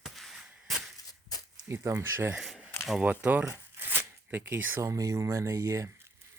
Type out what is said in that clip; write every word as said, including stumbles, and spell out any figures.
І там ще аватар такий самий у мене є.